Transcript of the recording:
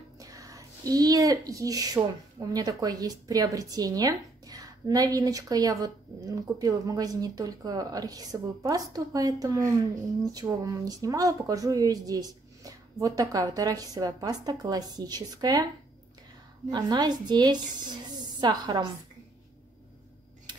И еще у меня такое есть приобретение. Новиночка, я вот купила в магазине только арахисовую пасту, поэтому ничего вам не снимала, покажу ее здесь. Вот такая вот арахисовая паста, классическая. Она здесь с сахаром.